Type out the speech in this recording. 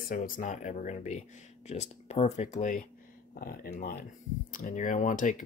So it's not ever going to be just perfectly in line. And you're going to want to take your